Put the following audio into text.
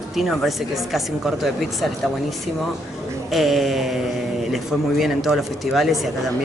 Justino, me parece que es casi un corto de Pixar, está buenísimo. Le fue muy bien en todos los festivales y acá también.